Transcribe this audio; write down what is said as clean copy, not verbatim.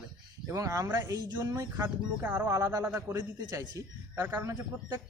এবং আমরা এই জন্যই খাতগুলোকে আরও আলাদা আলাদা করে দিতে চাইছি। তার কারণ হচ্ছে প্রত্যেকটা